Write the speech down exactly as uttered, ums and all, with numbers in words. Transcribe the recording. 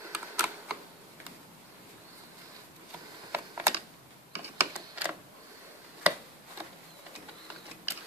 (no speech)